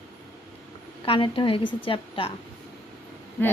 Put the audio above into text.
কানেরটা হয়ে গেছে চ্যাপটা।